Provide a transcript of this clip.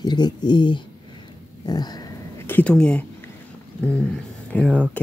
이렇게 이 기둥에 이렇게.